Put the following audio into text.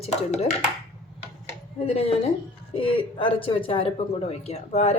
വെച്ചിട്ടുണ്ട്. ഇതിന് ഞാൻ ഈ അരച്ച് വെച്ച അരപ്പും കൂടെ ഒഴിക്കുക. അപ്പോൾ.